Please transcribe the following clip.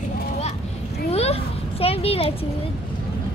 Chú ạ. Chú xem đi là chú.